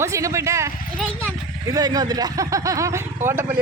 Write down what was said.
மோசி எங்கே போயிட்ட? இதோ எங்கே வந்துட்டா? ஓட்டப்பள்ளி.